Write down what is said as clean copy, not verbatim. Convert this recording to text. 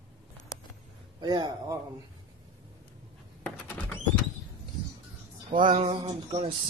But yeah, well, I'm gonna